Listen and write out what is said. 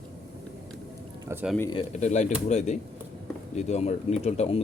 আচ্ছা, আমি এটা লাইনটা ঘুরাই দিই, যেহেতু আমার নিউট্রালটা অন্য।